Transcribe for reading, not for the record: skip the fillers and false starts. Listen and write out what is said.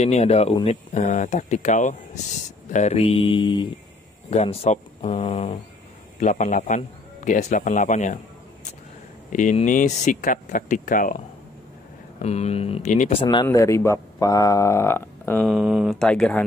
Ini ada unit taktikal dari Gunshop 88 GS88 ya. Ini sikat taktikal. Ini pesanan dari Bapak Tiger.